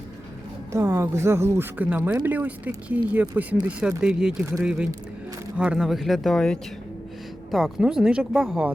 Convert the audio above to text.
Так, заглушки на меблі ось такі є по 79 гривень. Гарно виглядають. Так, ну знижок багато.